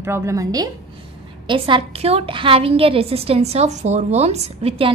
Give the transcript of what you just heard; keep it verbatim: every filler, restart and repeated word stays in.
Problem అండి. A circuit having a resistance of four ohms with an.